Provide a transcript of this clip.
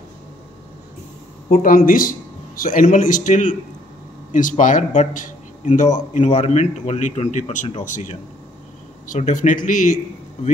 Put on this, so animal is still inspire, but in the environment only 20% oxygen. So definitely we